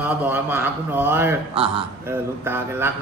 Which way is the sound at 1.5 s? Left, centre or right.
Centre.